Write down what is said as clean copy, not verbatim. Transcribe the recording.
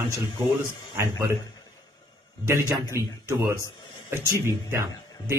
Goals and work diligently towards achieving them. They